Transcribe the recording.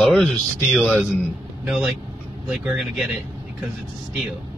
Or steel as in... No, like we're gonna get it because it's a steal.